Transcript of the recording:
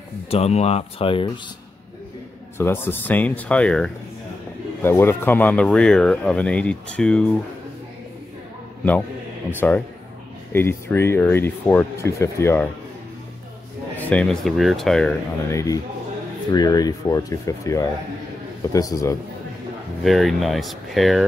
Dunlop tires. So that's the same tire that would have come on the rear of an 82, no, I'm sorry, 83 or 84 250R. Same as the rear tire on an 83 or 84 250R. But this is a very nice pair.